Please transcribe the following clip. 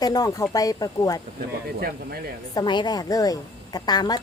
แต่น้องเขาไปประกวด ได้แชมป์สมัยแรกเลย สมัยแรกเลยก็ตามมา